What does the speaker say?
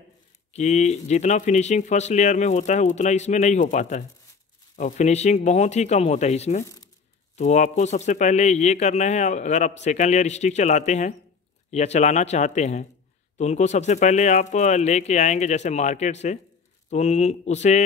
कि जितना finishing first layer में होता है उतना इसमें नहीं हो पाता है और फिनिशिंग बहुत ही कम होता है इसमें। तो आपको सबसे पहले ये करना है, अगर आप second layer stick चलाते हैं या चलाना चाहते हैं तो उनको सबसे पहले आप लेके आएंगे जैसे मार्केट से, तो उसे।